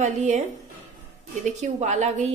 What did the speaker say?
वाली है। ये देखिए उबाल आ गई।